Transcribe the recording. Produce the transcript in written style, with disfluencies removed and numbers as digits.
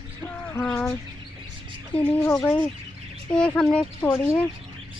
हाँ, खिली हो गई, एक हमने तोड़ी है।